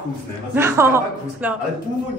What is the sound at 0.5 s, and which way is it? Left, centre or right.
Speech, centre.